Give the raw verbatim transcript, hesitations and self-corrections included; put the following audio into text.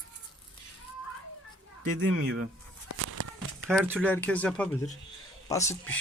Dediğim gibi her türlü herkes yapabilir. Basit bir şey.